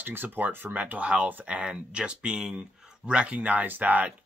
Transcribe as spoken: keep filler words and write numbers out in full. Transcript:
Support for mental health and just being recognized that.